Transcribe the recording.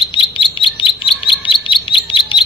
(no speech)